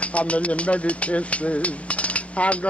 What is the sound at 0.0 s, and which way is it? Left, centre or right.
Speech, left.